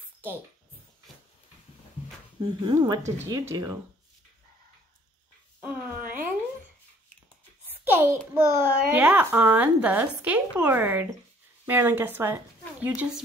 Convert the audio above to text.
Skates. Mm-hmm. What did you do? On skateboard. Yeah, on the skateboard. Marilyn, guess what? You just